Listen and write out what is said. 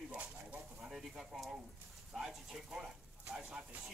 无？来，我看按呢，你较看好有。来1000块来，来三块四。